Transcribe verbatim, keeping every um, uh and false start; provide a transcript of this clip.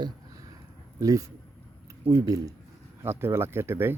Leaf উইবিল রাত্রেবেলা কেটে দেয়।